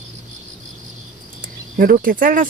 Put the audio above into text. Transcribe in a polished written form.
이렇게 잘라서.